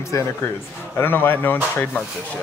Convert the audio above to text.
Santa Cruz. I don't know why no one's trademarked this yet.